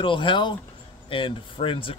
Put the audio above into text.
Hell and Friends of